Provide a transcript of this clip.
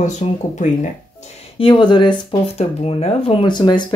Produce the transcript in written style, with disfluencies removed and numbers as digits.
Consum cu pâine. Eu vă doresc poftă bună, vă mulțumesc.